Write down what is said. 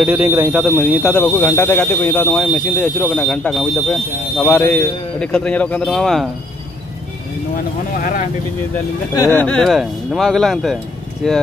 ᱨᱮᱰᱤ ᱞᱤᱧ ᱠᱟᱱᱟ᱾ ᱱᱮᱛᱟᱨ ᱫᱚ ᱵᱟᱠᱚ ᱜᱷᱟᱱᱴᱟ ᱛᱮ ᱜᱟᱛᱮ ᱠᱚ, ᱱᱮᱛᱟᱨ ᱫᱚ ᱱᱚᱜᱼᱚᱭ ᱢᱮᱥᱤᱱ ᱛᱮ ᱟᱹᱪᱩᱨᱚᱜ ᱠᱟᱱᱟ, ᱜᱷᱟᱱᱴᱟ ᱠᱟᱱᱟ, ᱵᱩᱡ ᱫᱟᱯᱮ? ᱵᱟᱵᱟ ᱨᱮ, ᱟᱹᱰᱤ ᱠᱷᱟᱛᱨᱟ ᱧᱮᱞᱚᱜ ᱠᱟᱱ ᱛᱟᱦᱮᱱᱟ ᱢᱟᱢᱟ᱾ ᱱᱚᱣᱟ ᱟᱨᱟᱜ ᱦᱟᱺᱰᱤ ᱞᱤᱧ ᱧᱩᱭᱮᱫᱟ ᱟᱹᱞᱤᱧ ᱫᱚ᱾ ᱦᱮᱸ, ᱛᱚᱵᱮ ᱡᱚᱢᱟᱣ ᱜᱮᱞᱟᱝ ᱮᱱᱛᱮ᱾